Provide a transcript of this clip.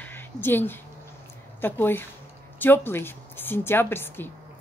День такой теплый, сентябрьский.